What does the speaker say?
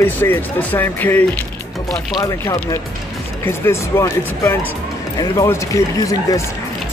See, it's the same key for my filing cabinet, because this one, it's bent, and if I was to keep using this, it's